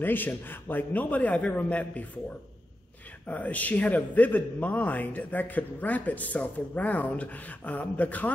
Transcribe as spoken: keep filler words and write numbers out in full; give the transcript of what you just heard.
Like nobody I've ever met before. Uh, she had a vivid mind that could wrap itself around um, the